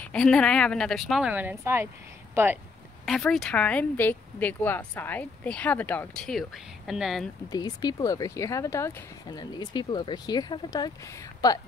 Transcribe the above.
And then I have another smaller one inside. But every time they go outside, they have a dog too. And then these people over here have a dog, and then these people over here have a dog. But